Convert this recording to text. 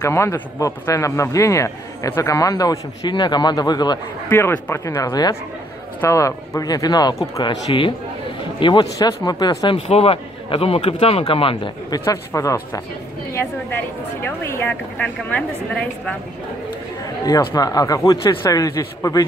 Команда, чтобы было постоянное обновление. Эта команда очень сильная. Команда выиграла первый спортивный разряд, стала победителем финала Кубка России. И вот сейчас мы предоставим слово, я думаю, капитану команды. Представьтесь, пожалуйста. Меня зовут Дарья Киселева, и я капитан команды «Sunrise 2». Ясно. А какую цель ставили здесь? Победить?